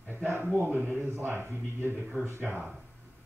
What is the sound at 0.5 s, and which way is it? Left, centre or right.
Speech, right.